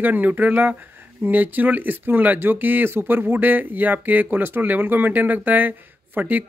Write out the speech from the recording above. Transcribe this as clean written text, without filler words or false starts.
Nutrela natural spirulina जो कि super food है, ये आपके कोलेस्ट्रॉल लेवल को मेंटेन रखता है, फटीग।